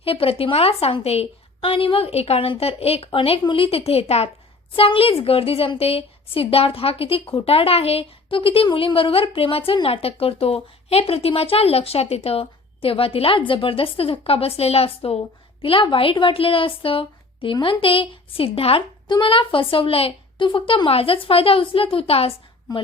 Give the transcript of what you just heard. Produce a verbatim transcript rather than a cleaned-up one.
हे प्रतिमाला सांगते. आणि मग एकानंतर एक अनेक मुली तेथे येतात. चांगलीच गर्दी जमते. सिद्धार्थ हा किती खोटारडा आहे, तो किती मुलींबरोबर प्रेमाचं नाटक करतो हे प्रतिमाच्या लक्षात येतं. तेव्हा तिला जबरदस्त धक्का बसलेला असतो. तिला वाईट वाटलेलं असतं. ती म्हणते, सिद्धार्थ, तू मला फसवलंय. तू फक्त माझाच फायदा उचलत होतास. मला.